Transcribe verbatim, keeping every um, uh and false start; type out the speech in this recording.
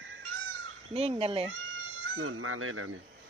นิ่งกันเลย นู่นมาเลยแล้วนี่